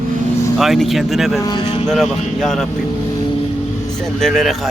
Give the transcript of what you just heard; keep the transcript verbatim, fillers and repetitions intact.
Aynı kendine benziyor. Şunlara bakın ya Rabbim. Sen nelere